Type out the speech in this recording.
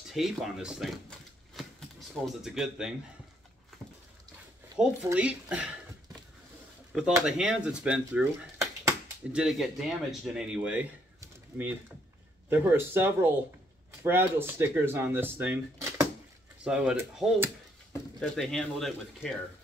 Tape on this thing. I suppose it's a good thing. Hopefully, with all the hands it's been through, it didn't get damaged in any way. I mean, there were several fragile stickers on this thing, so I would hope that they handled it with care.